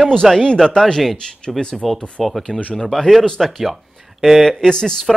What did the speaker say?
Temos ainda, tá, gente? Deixa eu ver se volta o foco aqui no Júnior Barreiros, tá aqui, ó. Esses